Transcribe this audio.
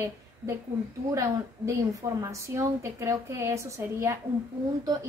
De cultura, de información, que creo que eso sería un punto.